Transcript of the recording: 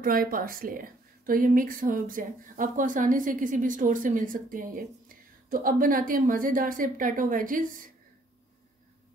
Dry parsley है। तो ये मिक्स हर्ब्स हैं, आपको आसानी से किसी भी स्टोर से मिल सकते हैं ये। तो अब बनाते हैं मज़ेदार से पोटैटो वेजेस।